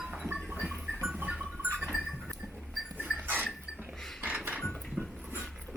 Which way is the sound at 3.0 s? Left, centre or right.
Right.